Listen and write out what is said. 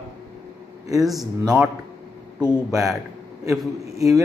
is not too bad. If even